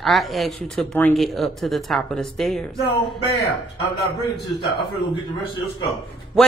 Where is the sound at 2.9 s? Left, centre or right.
Left.